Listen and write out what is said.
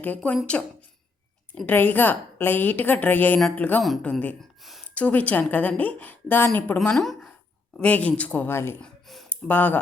కొంచెం డ్రైగా, లైట్గా డ్రై అయినట్లుగా ఉంటుంది. చూపించాను కదండి. దాన్ని ఇప్పుడు మనం వేగించుకోవాలి బాగా.